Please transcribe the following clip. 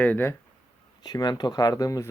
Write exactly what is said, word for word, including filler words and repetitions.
Ile çimento kardığımız.